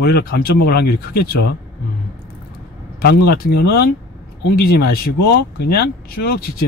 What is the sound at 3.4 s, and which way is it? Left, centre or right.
Speech, left.